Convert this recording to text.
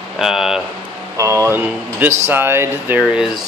On this side there is